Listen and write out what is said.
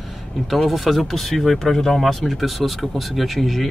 Então eu vou fazer o possível aí para ajudar o máximo de pessoas que eu conseguir atingir.